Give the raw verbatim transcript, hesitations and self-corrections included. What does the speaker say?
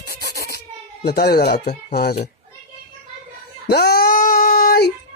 ले ताली बजा हाथ पे। हाँ ऐसे। नहीं।